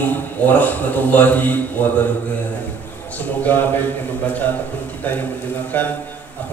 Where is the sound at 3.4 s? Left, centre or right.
Left.